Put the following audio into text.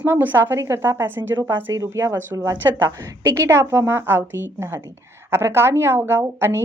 મુસાફરી કરતા પેસેન્જરો પાસે રૂપિયા વસૂલવા છતાં ટિકિટ આપવામાં આવતી ન હતી. આ પ્રકારની અગાઉ અનેક